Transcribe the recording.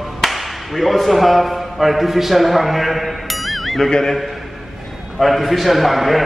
We also have artificial hanger. Look at it. Artificial hanger.